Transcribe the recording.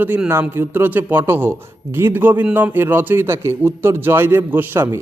নাম কি? উত্তর হচ্ছে পটহ। গীত গোবিন্দম এর রচয়িতাকে? উত্তর জয়দেব গোস্বামী।